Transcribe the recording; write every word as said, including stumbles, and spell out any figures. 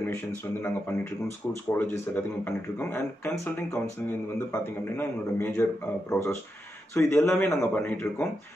Admissions வந்து நாங்கள் பண்ணிட்டுருக்கோம். ஸ்கூல்ஸ், காலேஜஸ் எல்லாத்தையுமே பண்ணிட்டுருக்கோம். And consulting, counselling இது வந்து பார்த்திங்க அப்படின்னா எங்களோட major process. So இது எல்லாமே நாங்கள் பண்ணிகிட்ருக்கோம்.